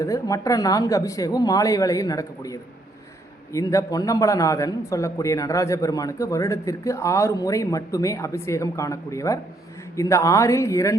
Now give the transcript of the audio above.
மற்ற 4 அபிஷேகமும் மாலை வேளையில் நடக்கக்கூடியது. இந்த பொன்னம்பலநாதன் சொல்லக்கூடிய நடராஜ பெருமானுக்கு வருடத்திற்கு 6 முறை மட்டுமே அபிஷேகம் காணக்கூடியவர். இந்த 6இல் 2